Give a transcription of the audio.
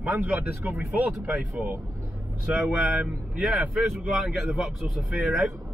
Man's got a Discovery 4 to pay for. So yeah, first we'll go out and get the Vauxhall Zafira out.